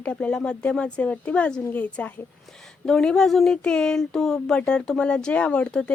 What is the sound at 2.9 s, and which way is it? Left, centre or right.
Speech, centre.